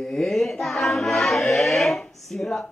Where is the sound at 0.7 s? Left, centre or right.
Centre.